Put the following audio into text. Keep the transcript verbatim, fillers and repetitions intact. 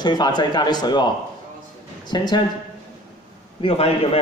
催化劑加啲水喎，青青，呢個反應叫咩？